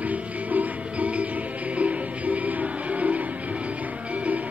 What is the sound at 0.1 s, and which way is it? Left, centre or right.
Music, right.